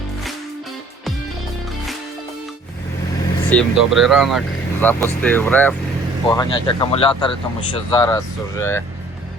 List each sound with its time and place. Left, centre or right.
3.5 s speech: centre